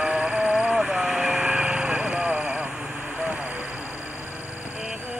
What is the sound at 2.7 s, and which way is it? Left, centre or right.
Vehicle, centre.